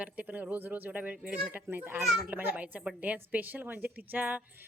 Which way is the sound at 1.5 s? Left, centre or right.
Right.